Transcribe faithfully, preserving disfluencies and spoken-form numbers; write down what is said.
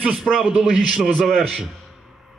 Цю справу до логічного завершення.